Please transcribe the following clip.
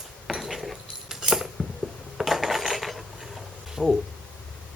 Oh.